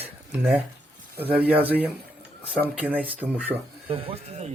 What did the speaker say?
Не зав'язуємо сам кінець, тому що.